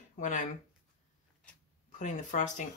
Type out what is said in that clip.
When I'm putting the frosting